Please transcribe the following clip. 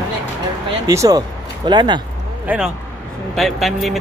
Piso. Wala na. Ayun o. Time limit.